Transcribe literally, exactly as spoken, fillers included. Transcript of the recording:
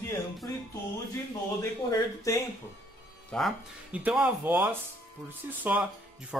De amplitude no decorrer do tempo, tá? Então a voz, por si só, de forma